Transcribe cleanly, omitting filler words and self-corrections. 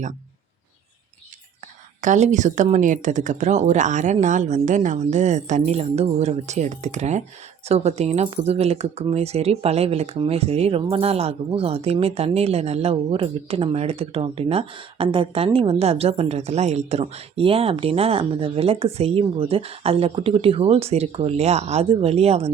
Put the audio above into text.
கழுவி சுத்தம் பண்ணி எடுத்ததுக்கப்புறம் ஒரு அரை நாள் வந்து நான் வந்து தண்ணியில் வந்து ஊற வச்சு எடுத்துக்கிறேன். ஸோ பார்த்திங்கன்னா புது விளக்குக்குமே சரி பழைய விளக்குக்குமே சரி ரொம்ப நாள் ஆகும். ஸோ அதையுமே தண்ணியில் நல்லா ஊற விட்டு நம்ம எடுத்துக்கிட்டோம் அப்படின்னா அந்த தண்ணி வந்து அப்சர்வ் பண்ணுறதெல்லாம் இழுத்துரும். ஏன் அப்படின்னா நம்ம இந்த விளக்கு செய்யும்போது அதில் குட்டி குட்டி ஹோல்ஸ் இருக்கும் இல்லையா, அது வழியாக வந்து.